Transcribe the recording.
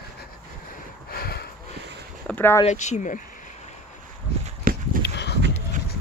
Dobra, lecimy.